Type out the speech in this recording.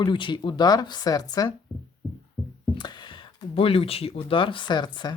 Болючий удар в серце. Болючий удар в серце.